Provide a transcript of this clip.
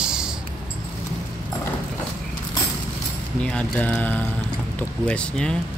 Ini ada untuk guesnya.